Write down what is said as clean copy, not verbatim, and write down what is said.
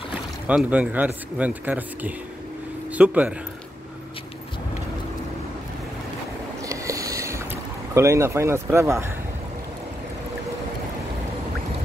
Fant wędkarski. Super. Kolejna fajna sprawa.